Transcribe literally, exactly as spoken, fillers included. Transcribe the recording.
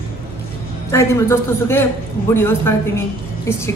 चाहे तिम्रो जस्तो सुकै बुढी होस्, तर तिमी स्ट्रिक्ट।